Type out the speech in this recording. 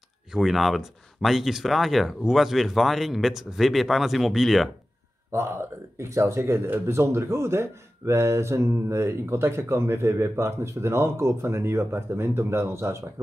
Goedenavond. Mag ik eens vragen, hoe was uw ervaring met VB Partners Immobiliën? Ah, ik zou zeggen, bijzonder goed, hè. Wij zijn in contact gekomen met VB Partners voor de aankoop van een nieuw appartement, omdat ons huis wat